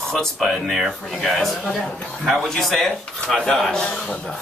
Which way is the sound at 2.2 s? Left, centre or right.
Centre.